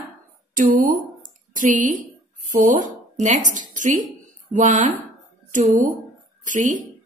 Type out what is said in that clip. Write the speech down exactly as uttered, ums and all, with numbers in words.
two, three, four. Next three, one, two, three.